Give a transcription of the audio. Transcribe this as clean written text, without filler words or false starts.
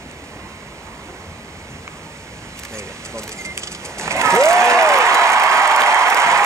Venga, vamos.